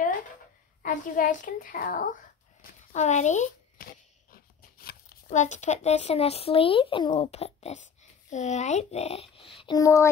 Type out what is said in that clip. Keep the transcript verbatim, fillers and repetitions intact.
As you guys can tell already. Let's put this in a sleeve and we'll put this right there. And we'll